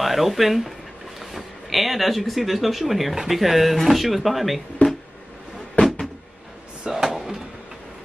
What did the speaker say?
Wide open. And as you can see, there's no shoe in here because the shoe is behind me. So.